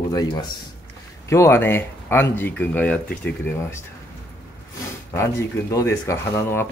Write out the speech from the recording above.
ございます。今日はね、アンジーくんがやってきてくれました。アンジーくんどうですか？鼻のアッ